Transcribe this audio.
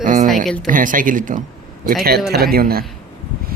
Cycle তো। হ্যাঁ, সাইকেলই তো। ওই সাইকেল ঠেলা দিও না।